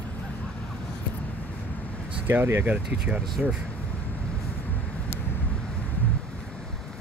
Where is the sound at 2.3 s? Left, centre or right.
Right.